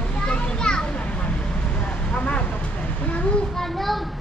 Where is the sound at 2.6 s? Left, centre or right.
Left.